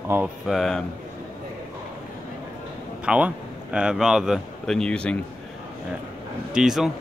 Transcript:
of power rather than using diesel.